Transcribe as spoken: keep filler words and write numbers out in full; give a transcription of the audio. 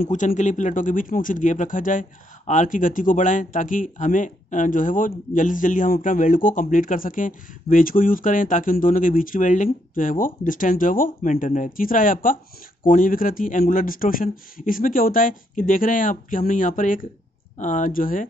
संकुचन के लिए प्लेटों के बीच में उचित गैप रखा जाए। आर्क की गति को बढ़ाएं ताकि हमें जो है वो जल्दी से जल्दी हम अपना वेल्ड को कंप्लीट कर सकें। वेज को यूज़ करें ताकि उन दोनों के बीच की वेल्डिंग जो है वो डिस्टेंस जो है वो मेंटेन रहे। तीसरा है आपका कोणीय विकृति, एंगुलर डिस्टॉर्शन। इसमें क्या होता है कि देख रहे हैं आप कि हमने यहाँ पर एक जो है।